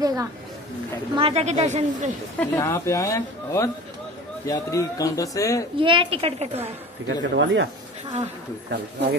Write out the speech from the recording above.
देगा माता के दर्शन के। यहाँ पे आए और यात्री काउंटर से ये टिकट कटवाए। टिकट कटवा लिया? हाँ। चल आगे।